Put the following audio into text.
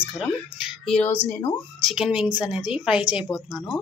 నమస్కారం. ఈరోజు నేను చికెన్ వింగ్స్ అనేది ఫ్రై చేయబోతున్నాను.